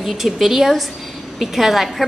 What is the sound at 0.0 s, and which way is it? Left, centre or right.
A woman's voice, centre.